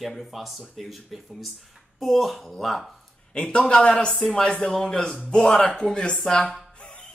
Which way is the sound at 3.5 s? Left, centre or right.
Centre.